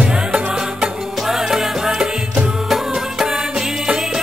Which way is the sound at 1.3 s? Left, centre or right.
Centre.